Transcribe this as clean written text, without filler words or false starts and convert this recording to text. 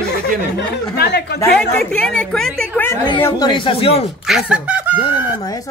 ¿Qué tiene? Dale, ¿qué tiene? Cuente, cuente. Dale mi autorización. Eso. Llore, mamá, eso.